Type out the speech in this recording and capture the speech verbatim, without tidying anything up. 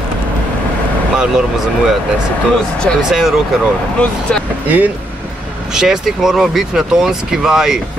Malo moramo zamujati, ne, saj to je, to je vseeno rock'n'roll, ne. In v šestih moramo biti na tonski vaji.